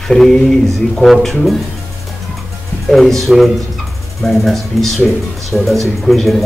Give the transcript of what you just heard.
3 is equal to a squared minus b squared. So that's equation.